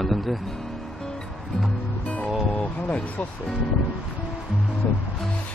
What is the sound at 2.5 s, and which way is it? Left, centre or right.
Speech, left.